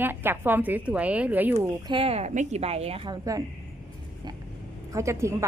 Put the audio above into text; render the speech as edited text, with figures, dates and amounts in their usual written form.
จากฟอร์มสวยๆเหลืออยู่แค่ไม่กี่ใบนะคะเพื่อนๆ เนี่ย เขาจะทิ้งใบ